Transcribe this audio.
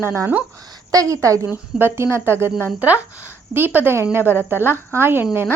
ನಾನು ತೆಗಿತಾ ಇದ್ದೀನಿ. ಬತ್ತಿನ ತೆಗೆದ ನಂತರ ದೀಪದ ಎಣ್ಣೆ ಬರುತ್ತಲ್ಲ, ಆ ಎಣ್ಣೆನ.